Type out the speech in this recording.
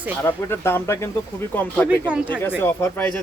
আর আপু, এটার দামটা কিন্তু খুবই কম থাকবে, ঠিক আছে, অফার প্রাইসে।